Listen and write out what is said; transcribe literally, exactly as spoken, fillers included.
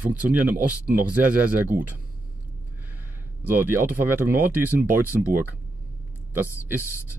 Funktionieren im Osten noch sehr, sehr, sehr gut. So, die Autoverwertung Nord, die ist in Boizenburg. Das ist